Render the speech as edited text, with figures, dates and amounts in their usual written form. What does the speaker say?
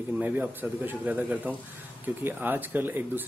लेकिन मैं भी आप सभी का शुक्रिया अदा करता हूँ, क्योंकि आजकल एक दूसरे।